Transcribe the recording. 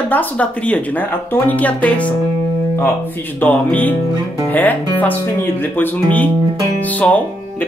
Pedaço da tríade, né? A tônica e a terça. Ó, fiz dó, mi, ré, fá sustenido. Depois o mi, sol.